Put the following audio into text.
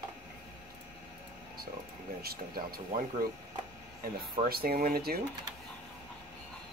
So I'm going to just go down to one group, and the first thing I'm going to do